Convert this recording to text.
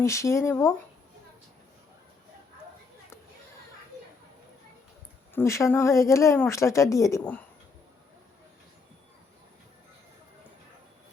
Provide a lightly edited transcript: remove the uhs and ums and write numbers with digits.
মিশিয়ে নেব। মিশানো হয়ে গেলে এই মশলাটা দিয়ে দিব।